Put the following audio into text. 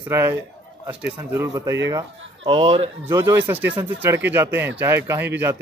Station ज़रूर बताइएगा। और जो जो इस स्टेशन से चढ़ के जाते हैं, चाहे कहीं भी जाते।